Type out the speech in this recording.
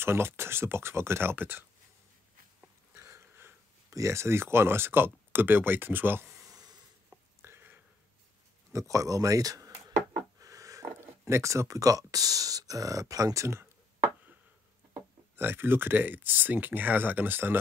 Try not to touch the box if I could help it. But yeah, so these are quite nice. They've got a good bit of weight to them as well. They're quite well made. Next up, we've got Plankton. Now, if you look at it, it's thinking, how's that going to stand up?